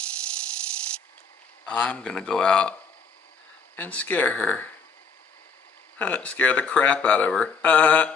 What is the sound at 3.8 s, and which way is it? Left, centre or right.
Speech, centre.